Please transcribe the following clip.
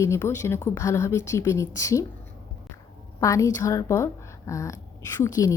নেব, সেটা খুব ভালোভাবে চিপে নিচ্ছি। পানি ঝরার পর শুকিয়ে।